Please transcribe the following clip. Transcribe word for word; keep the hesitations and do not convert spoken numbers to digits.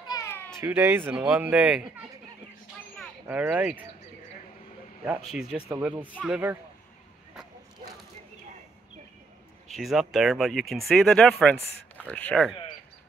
Two days in one day. All right. Yeah, she's just a little sliver. She's up there, but you can see the difference for sure.